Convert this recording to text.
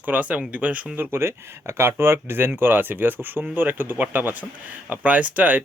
করা আছে এবং দুই পাশে সুন্দর করে কাটওয়ার্ক ডিজাইন করা আছে। ভিউয়ার্স, খুব সুন্দর একটা দোপাট্টা পাচ্ছেন। প্রাইসটা।